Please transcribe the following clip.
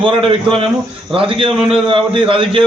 పోరాట వ్యక్తులు మేము రాజకీయంలో ఉండేది కాబట్టి రాజకీయ.